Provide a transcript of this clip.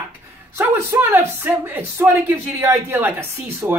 So it sort of gives you the idea like a seesaw.